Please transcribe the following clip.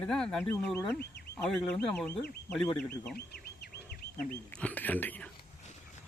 தான் நன்றி உணர்வுடன் அவைகளை வந்து நம்ம வந்து வழிபட்டுக்கிட்டு இருக்கோம். நன்றி. நன்றி, நன்றிங்க.